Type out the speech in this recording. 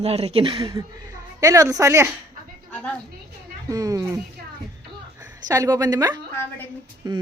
ನೋಡ್ರಿಕಿನ ಎಲ್ಲಿ ಹೋದ್ಲು ಸಾಲಿಯ? ಶಾಲೆಗೆ ಹೋಗಿ ಬಂದಿಮ್ಮ.